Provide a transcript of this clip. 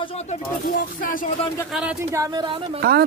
Ota bitta duo qilsa, shu odamga qarating kamerani. Qani.